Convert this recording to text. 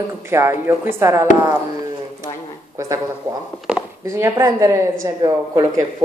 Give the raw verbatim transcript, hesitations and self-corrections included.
Il cucchiaio, questa era la mm, Vai, vai. Questa cosa qua. Bisogna prendere ad esempio quello che